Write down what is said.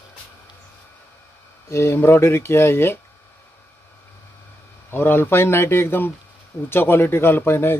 ये एम्ब्रॉयडरी किया है ये। और अल्पाइन नाइटी एकदम ऊंचा क्वालिटी का अल्पाइन है।